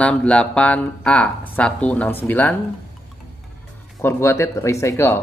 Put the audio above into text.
68A169 corrugated recycle.